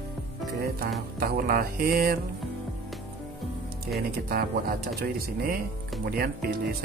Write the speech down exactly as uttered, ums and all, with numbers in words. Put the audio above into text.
Oke, tahun lahir. Oke, ini kita buat acak cuy di sini. Kemudian pilih.